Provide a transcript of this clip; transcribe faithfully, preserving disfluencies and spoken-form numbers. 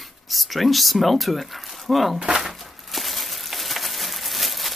Strange smell to it. Well.